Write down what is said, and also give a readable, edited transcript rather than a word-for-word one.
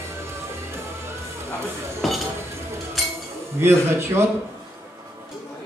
Вес зачет.